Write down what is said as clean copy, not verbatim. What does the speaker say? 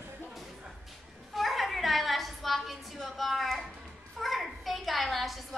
400 eyelashes walk into a bar. 400 fake eyelashes.